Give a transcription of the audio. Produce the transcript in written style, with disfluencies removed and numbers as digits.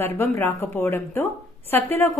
గర్భం రాకపోవడంతో సత్యలోక.